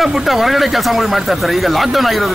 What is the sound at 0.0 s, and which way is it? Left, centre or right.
A man's voice, centre.